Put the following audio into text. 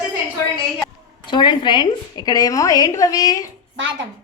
చూడండి, చూడండి ఫ్రెండ్స్, ఇక్కడేమో ఏంటి అవి? బాదం.